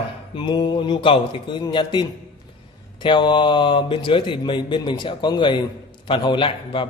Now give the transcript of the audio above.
Mua nhu cầu thì cứ nhắn tin theo bên dưới thì bên mình sẽ có người phản hồi lại và.